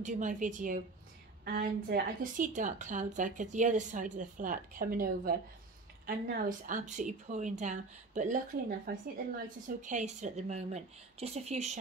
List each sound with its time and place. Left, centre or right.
0.0 s a woman's voice: right